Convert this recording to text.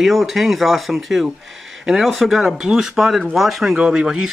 The yellow tang's awesome too. And I also got a blue spotted Watchman goby, but he's